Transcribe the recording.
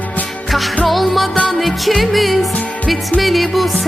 Kahrolmadan ikimiz bitmeli bu.